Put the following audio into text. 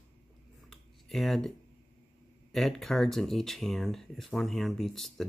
Add cards in each hand. If one hand beats the